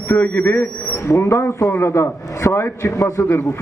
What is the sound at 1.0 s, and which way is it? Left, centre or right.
Speech, left.